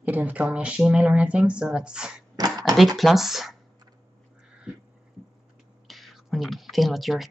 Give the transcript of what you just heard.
He didn't call me a shemale or anything, so that's a big plus. When you feel that you're